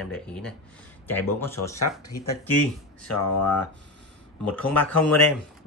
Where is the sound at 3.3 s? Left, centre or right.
Left.